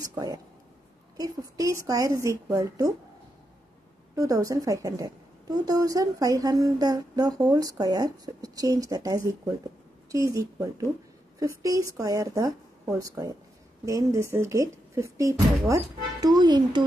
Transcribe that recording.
Square. Okay, 50 square is equal to 2500. 2500 the whole square, so change that as equal to, which is equal to 50 square the whole square. Then this will get 50 power 2 into.